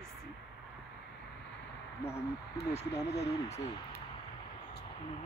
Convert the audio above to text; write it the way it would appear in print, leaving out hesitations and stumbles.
ما هم این مشکل همه جا داریم.